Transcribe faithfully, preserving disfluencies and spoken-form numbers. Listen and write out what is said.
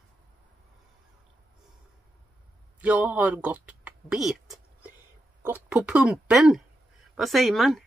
Jag har gått bet. Gått på pumpen. Vad säger man?